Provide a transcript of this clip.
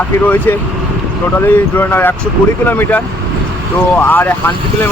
বাকি রয়েছে টোটালি ধরে নাও 120 কিলোমিটার। তো আর 100 কিলোমিটার।